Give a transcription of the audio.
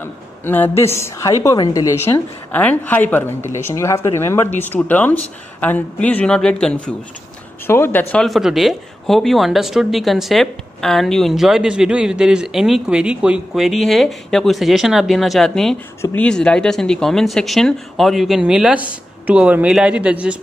This hypoventilation and hyperventilation. You have to remember these two terms and please do not get confused. So that's all for today. Hope you understood the concept and you enjoy this video. If there is any query, कोई query है या कोई suggestion आप देना चाहते हैं, so please write us in the comment section or you can mail us to our mail ID, that is.